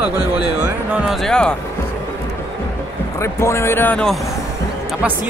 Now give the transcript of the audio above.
Con el voleo, ¿eh? No llegaba. Repone Belgrano. Capaz.